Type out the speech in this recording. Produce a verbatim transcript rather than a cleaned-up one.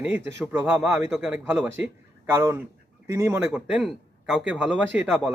যে সুপ্রভা মা, আমি তোকে অনেক ভালোবাসি, কারণ তিনি মনে করতেন কাউকে ভালোবাসি এটা বলা।